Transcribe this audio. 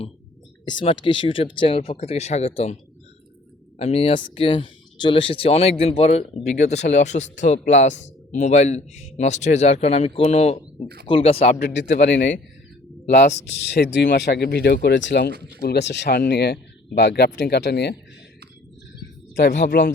Smart কৃষি YouTube channel পক্ষ থেকে স্বাগতম। আমি আজকে চলে এসেছি অনেক দিন পর। বিগত সালে অসুস্থ প্লাস মোবাইল নষ্ট হয়ে যাওয়ার কারণে আমি কোনো কুল গাছ আপডেট দিতে পারি নাই। লাস্ট সেই 2 মাস আগে ভিডিও করেছিলাম কুল গাছের সার নিয়ে বা গ্রাফটিং কাটা নিয়ে। তাই ভাবলাম।